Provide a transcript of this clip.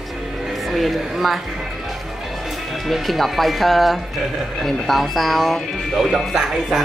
មានម៉ាស់មាន King of Fighter មានបតោងសោ ចូលចង់សាក់អីសាក់។